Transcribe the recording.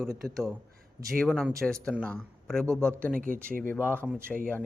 వృత్తితో జీవనం చేస్తున్న ప్రభు భక్తునికిచ్చి వివాహము చెయ్యని.